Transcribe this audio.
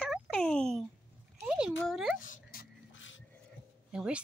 Hi. Hey, Lotus. And we're